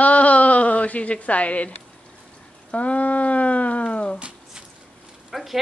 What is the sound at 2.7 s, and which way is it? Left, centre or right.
A woman's voice, left.